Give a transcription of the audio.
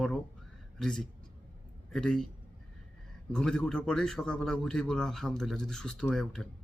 বড় রিজিক। এটাই ঘুমে থেকে ওঠার পরেই সকালবেলা উঠেই বলে আলহামদুলিল্লাহ, যদি সুস্থ হয়ে ওঠেন।